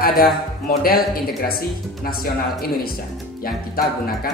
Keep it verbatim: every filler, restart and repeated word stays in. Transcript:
Ada model integrasi nasional Indonesia yang kita gunakan.